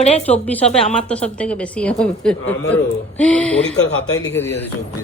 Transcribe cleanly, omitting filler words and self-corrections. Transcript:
24 হবে, আমার তো সব থেকে বেশি হবে। আমারও পরীক্ষার খাতায় লিখে দিয়েছে 24।